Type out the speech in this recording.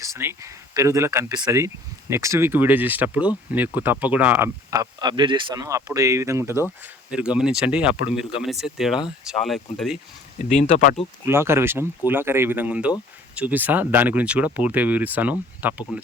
కనిపిస్తున్నాయి, పెరుగుదల కనిపిస్తుంది. Next week video చేసేటప్పుడు మీకు తప్పకుండా అప్డేట్ చేస్తాను. అప్పుడు ఏ విధంగా ఉంటుందో మీరు గమనించండి. అప్పుడు మీరు గమనిస్తే తేడా చాలా ఎక్కువ ఉంటుంది. దీంతో పాటు కులాకర విషయం, కులాకర ఏ విధంగా ఉందో చూపిస్తా, దాని గురించి కూడా పూర్తిగా వివరిస్తాను, తప్పకుండా.